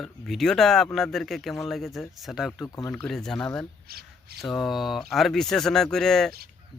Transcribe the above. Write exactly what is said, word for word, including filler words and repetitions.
ভিডিওটা আপনাদেরকে কেমন লেগেছে সেটা একটু কমেন্ট করে জানাবেন। তো আর বিশেষ না করে।